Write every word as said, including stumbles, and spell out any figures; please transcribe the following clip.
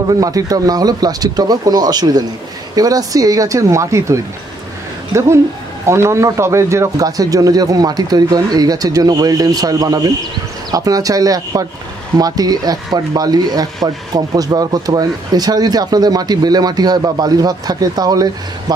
করবেন। মাটির টব না হলে প্লাস্টিক টবেও কোনো অসুবিধা নেই। এবার আসছি এই গাছের মাটি তৈরি। দেখুন, অন্য অন্য টবের যেরকম গাছের জন্য যেরকম মাটি তৈরি করেন, এই গাছের জন্য well drain soil বানাবেন। আপনারা চাইলে এক পাট মাটি, এক পাট বালি, এক পাট কম্পোস্ট ব্যবহার করতে পারেন। এছাড়া যদি আপনাদের মাটি বেলে মাটি হয় বা বালির ভাগ থাকে, তাহলে।